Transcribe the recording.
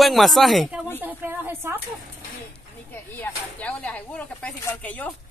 Buen masaje. Que aguanta ese pedazo de sapo. Y a Santiago le aseguro que pesa igual que yo.